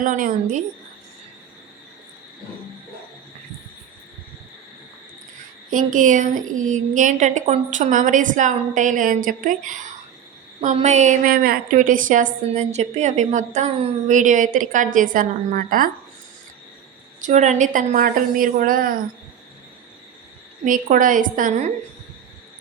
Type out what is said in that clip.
ఉంది. ఇంకేంటంటే కొంచెం మెమరీస్లా ఉంటాయిలే అని చెప్పి మా అమ్మాయి ఏమేమి యాక్టివిటీస్ చేస్తుందని చెప్పి అవి మొత్తం వీడియో అయితే రికార్డ్ చేశాను అనమాట. చూడండి తన మాటలు మీరు కూడా, మీకు కూడా ఇస్తాను.